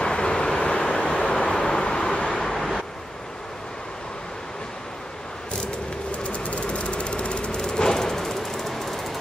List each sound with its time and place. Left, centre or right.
0.0 s vehicle: left
1.5 s vehicle: left
2.0 s vehicle: left
2.4 s vehicle: centre
6.2 s engine: left
7.6 s a sound: left